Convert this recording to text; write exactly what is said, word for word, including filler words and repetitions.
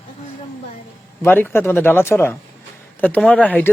বাড়ি কোথায় তোমাদের? ডালাছড়া। তা তোমরা হাইটে।